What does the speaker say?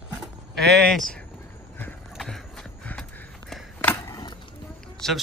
Ace.